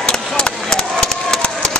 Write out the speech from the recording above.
On top of that.